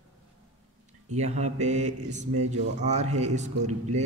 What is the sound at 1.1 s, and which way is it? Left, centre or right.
A man's voice, centre.